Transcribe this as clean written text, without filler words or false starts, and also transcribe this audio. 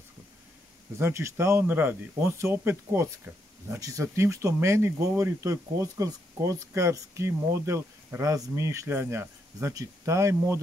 Znači, šta on radi? On se opet kocka. Znači, sa tim što meni govori, to je kockarski model razmišljanja. Znači, taj model